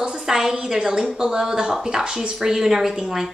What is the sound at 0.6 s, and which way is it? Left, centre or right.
Speech, centre.